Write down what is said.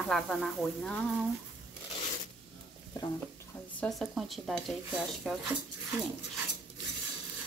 Lavando arroz, não. Pronto, só essa quantidade aí que eu acho que é o suficiente.